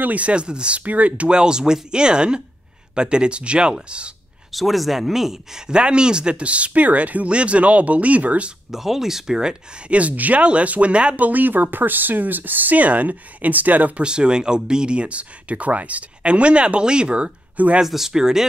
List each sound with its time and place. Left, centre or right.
0.2 s speech: right
0.7 s speech: right
1.3 s speech: right
4.5 s speech: centre
5.7 s speech: right
6.4 s speech: right
7.2 s speech: right
8.7 s speech: centre
9.8 s speech: right
10.4 s speech: right
11.1 s speech: right
13.9 s speech: right
17.8 s speech: centre